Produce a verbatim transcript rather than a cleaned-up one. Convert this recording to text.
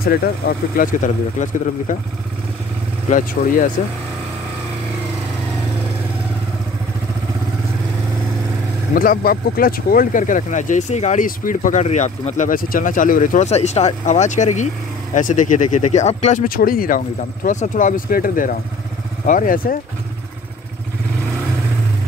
Accelerator और फिर clutch की तरफ दिखा, क्लच की तरफ दिखा, क्लच छोड़िए ऐसे, मतलब आपको क्लच होल्ड करके रखना है। जैसे ही गाड़ी स्पीड पकड़ रही है आपकी, मतलब ऐसे चलना चालू हो रही है, थोड़ा सा स्टार्ट आवाज़ करेगी ऐसे, देखिए देखिए देखिए, अब क्लच में छोड़ ही नहीं रहा हूँ एकदम, थोड़ा सा थोड़ा अब एक्सेलेरेटर दे रहा हूँ और ऐसे।